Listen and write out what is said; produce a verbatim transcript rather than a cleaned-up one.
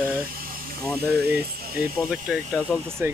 আমাদের এই এই প্রজেক্টে একটা চলতেছে।